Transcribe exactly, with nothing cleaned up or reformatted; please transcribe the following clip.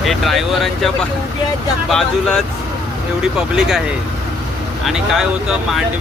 हे ड्रायव्हरांच्या बा- बाजूलाच एवढी पब्लिक आहे आणि काय होतं, मांडवी.